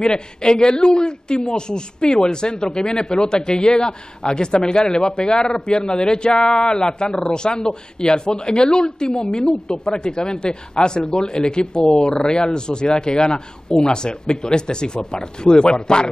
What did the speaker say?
Mire, en el último suspiro, el centro que viene, pelota que llega, aquí está Melgares, le va a pegar, pierna derecha, la están rozando y al fondo, en el último minuto prácticamente hace el gol el equipo Real Sociedad que gana 1-0. Víctor, este sí fue partido. Fue